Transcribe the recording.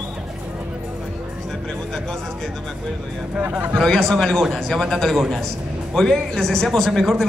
Usted pregunta cosas que no me acuerdo ya. Pero ya son algunas, ya van dando algunas. Muy bien, les deseamos el mejor de los